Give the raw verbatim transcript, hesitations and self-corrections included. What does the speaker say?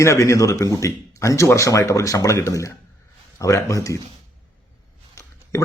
ബെന്നി എന്ന് പറഞ്ഞ പെൺകുട്ടി അഞ്ചു വർഷമായിട്ട് അവർക്ക് ശമ്പളം കിട്ടുന്നില്ല. അവർ ആത്മഹത്യ ചെയ്തു.